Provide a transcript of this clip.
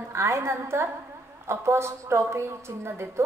आय नंतर अपॉस्ट्रॉफी चिन्ह देतो.